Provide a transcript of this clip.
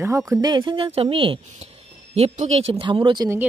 근데 생장점이 예쁘게 지금 다물어지는 게.